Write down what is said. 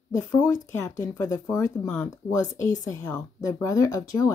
The fourth captain for the fourth month was Asahel, the brother of Joab.